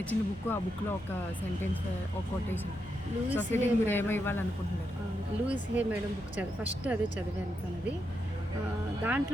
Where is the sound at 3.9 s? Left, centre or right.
Centre.